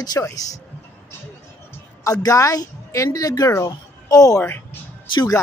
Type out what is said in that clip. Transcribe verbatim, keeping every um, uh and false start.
Choice. A guy and a girl, or two guys.